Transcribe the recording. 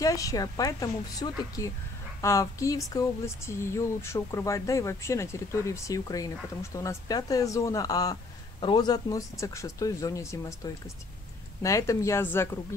Поэтому все-таки в Киевской области ее лучше укрывать, да и вообще на территории всей Украины, потому что у нас пятая зона, а роза относится к шестой зоне зимостойкости. На этом я закругляюсь.